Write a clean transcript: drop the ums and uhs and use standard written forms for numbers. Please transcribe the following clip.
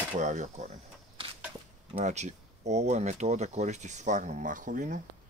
Pojavio koren. Znači, ovo je metoda, koristi sfagnum mahovinu.